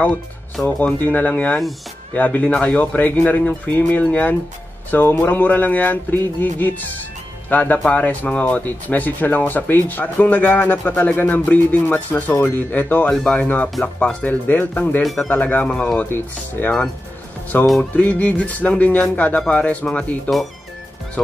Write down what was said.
Out. So, konti na lang yan. Kaya bili na kayo. Pregi na rin yung female niyan. So, murang-mura lang yan. 3 digits kada pares, mga otits. Message na lang ako sa page. At kung naghahanap ka talaga ng breeding mats na solid, eto, albino at black pastel, deltang delta talaga, mga otits. Ayan. So, 3 digits lang din yan kada pares, mga tito. So,